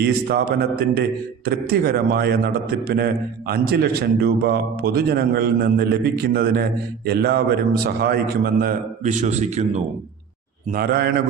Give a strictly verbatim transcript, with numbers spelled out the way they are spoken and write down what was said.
ഈ സ്ഥാപനത്തിന്റെ തൃപ്തികരമായ നടത്തിപ്പിന് അഞ്ച് ലക്ഷം രൂപ പൊതുജനങ്ങളിൽ നിന്ന് ലഭിക്കുന്നതിന് എല്ലാവരും സഹായിക്കുമെന്ന് വിശ്വസിക്കുന്നു. നാരായണ.